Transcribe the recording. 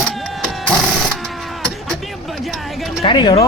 કારીગરો.